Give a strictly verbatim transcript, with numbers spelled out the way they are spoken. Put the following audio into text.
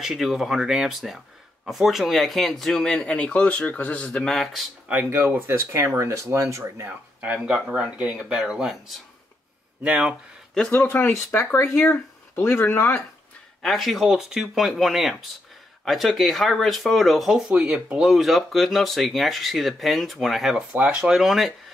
Actually do have a hundred amps now. Unfortunately, I can't zoom in any closer because this is the max I can go with this camera and this lens right now. I haven't gotten around to getting a better lens. Now, this little tiny speck right here, believe it or not, actually holds two point one amps. I took a high-res photo. Hopefully it blows up good enough so you can actually see the pins when I have a flashlight on it.